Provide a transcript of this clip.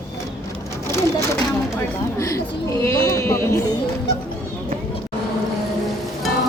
Hey.